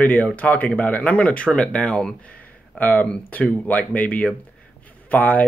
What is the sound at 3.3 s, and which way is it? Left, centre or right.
Speech, left.